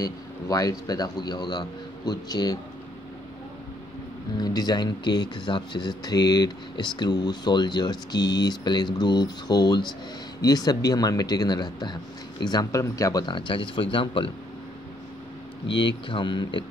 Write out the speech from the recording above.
Whites पैदा हो गया होगा, कुछ डिज़ाइन के हिसाब से, जैसे thread, screw, soldiers, key, splines, grooves, holes, ये सब भी हमारे मटेरियल के अंदर रहता है। एग्जांपल हम क्या बताना चाहें, जैसे फॉर एग्जांपल ये एक हम एक।